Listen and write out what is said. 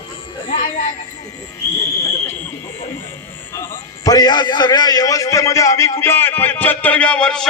पण या सगळ्या व्यवस्थेमध्ये आम्ही कुठं आहे? 75व्या वर्षा.